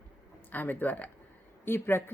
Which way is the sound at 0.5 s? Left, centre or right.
Left.